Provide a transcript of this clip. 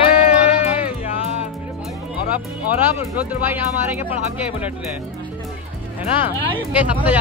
यार। और अब रुद्र भाई यहाँ मारेंगे पड़ाके बुलेट से, है ना? ये सबसे।